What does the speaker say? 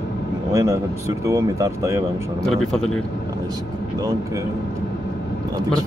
وأنا surtout أمي تعرف طيبها مش normal. ربي يفضل لك. عايشك. Donc.